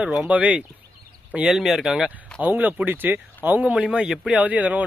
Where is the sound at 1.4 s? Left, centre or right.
Centre.